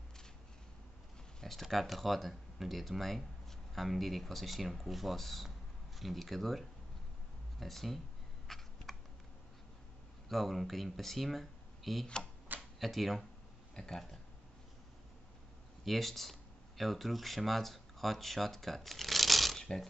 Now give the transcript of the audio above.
Esta carta roda no dedo meio, à medida em que vocês tiram com o vosso indicador, assim. Dobram um bocadinho para cima e atiram a carta. E este é o truque chamado Hot Shot Cut. Espero que